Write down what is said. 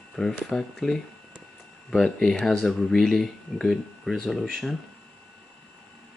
perfectly, but it has a really good resolution.